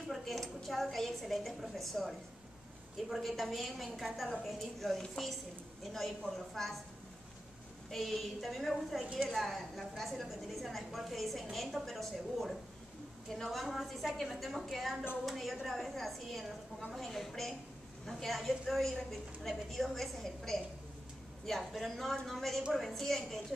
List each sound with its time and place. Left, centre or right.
0.1 s a woman's voice: centre
7.9 s a woman's voice: centre
9.0 s a woman's voice: right
9.3 s a woman's voice: centre